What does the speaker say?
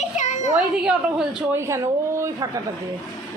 ওই দিকে অটো ফেলছো, ওইখানে ওই ফাঁকাটা দিয়ে।